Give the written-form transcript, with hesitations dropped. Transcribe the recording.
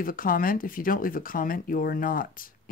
Leave a comment. If you don't leave a comment, you're not